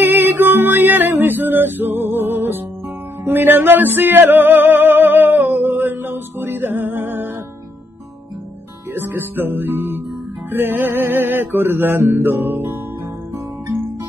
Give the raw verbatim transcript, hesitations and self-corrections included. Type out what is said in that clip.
Como ayer en mis brazos, mirando al cielo en la oscuridad. Y es que estoy recordando.